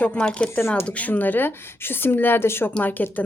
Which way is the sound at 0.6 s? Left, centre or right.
Left.